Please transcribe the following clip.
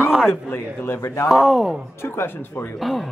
Beautifully delivered. Now, two questions for you.